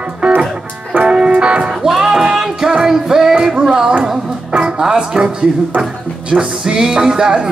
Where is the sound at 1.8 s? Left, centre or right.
Centre.